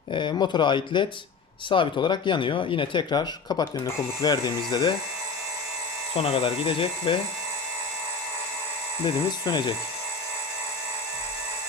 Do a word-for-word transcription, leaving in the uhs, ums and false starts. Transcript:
E, motora ait led sabit olarak yanıyor. Yine tekrar kapat yönüne komut verdiğimizde de sona kadar gidecek ve ledimiz sönecek.